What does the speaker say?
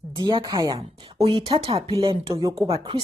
Dear Khaya, uyithatha phi le nto yokuba?